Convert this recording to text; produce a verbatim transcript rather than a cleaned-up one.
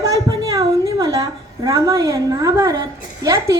बालपणी आऊंनी मला रामायण, महाभारत यातील.